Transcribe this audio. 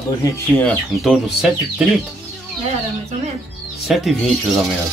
A gente tinha em torno de 130. Era, mais ou menos. 120 mais ou menos.